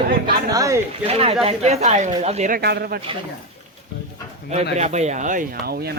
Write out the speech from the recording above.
केस आहे, धेरै काढेर पटकन. भैया, आओ.